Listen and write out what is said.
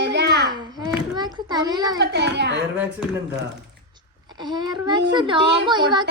Hair wax തലയിലാ. Hair wax പിന്നെന്താ? Hair wax രോമം ഒഴിവാക്കാൻ.